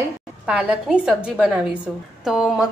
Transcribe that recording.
પાલકની સબ્જી બનાવીશું. તો.